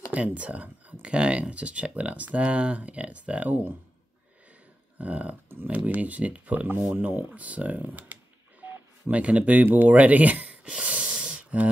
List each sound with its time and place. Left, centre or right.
0.1 s speech: right
4.9 s speech: right
5.5 s speech: right
5.8 s speech: right
8.6 s telephone dialing: right
9.1 s speech: right